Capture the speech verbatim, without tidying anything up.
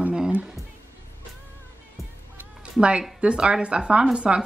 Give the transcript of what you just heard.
Man. Like this artist, I found a song.